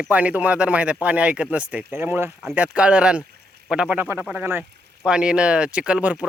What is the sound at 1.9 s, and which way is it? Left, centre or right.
Speech, right.